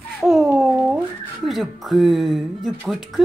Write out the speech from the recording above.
Oh, you're good.